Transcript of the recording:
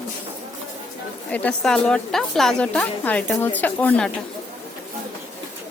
এটা সালোয়ারটা, প্লাজোটা, আর এটা হচ্ছে ওড়নাটা।